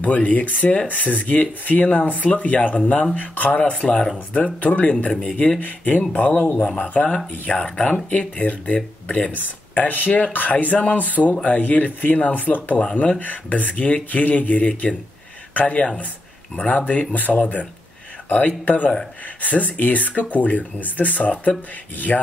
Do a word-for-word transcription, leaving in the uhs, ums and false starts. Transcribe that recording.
Бұл лекция сізге финанслық яғынан қарасларыңызды түрлендірмеге эм балауламаға ярдам етер деп білеміз. Әше қай заман сол әйел финанслық планы бізге керек екен? Қарияңыз, мынадай мысалады. Айтпаға, сіз ескі көлігіңізді сатып.